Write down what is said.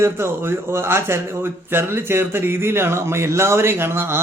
ചേർത്ത രീതിയിലാണ് അമ്മ എല്ലാവരെയും കാണുന്നത്.